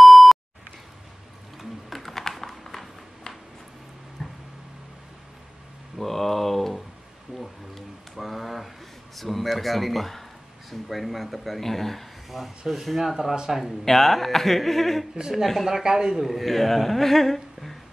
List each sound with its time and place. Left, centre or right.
0.0 s beep: centre
1.6 s typing: centre
2.3 s a sound: centre
4.2 s a sound: centre
5.9 s a sound: centre
10.7 s speech: centre
12.3 s speech: centre
13.8 s speech: centre
15.7 s a man's voice: right
16.2 s speech: centre